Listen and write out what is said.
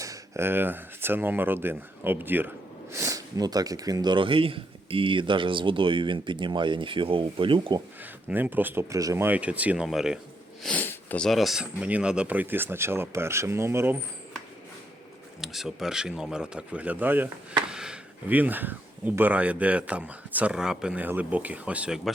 Це номер один, обдір. Ну, так як він дорогий і навіть з водою він піднімає ніфігову пилюку, ним просто прижимають оці номери. То зараз мені треба пройти спочатку першим номером. Ось о, перший номер отак виглядає. Він убирає, де там царапини глибокі. Ось як бачите.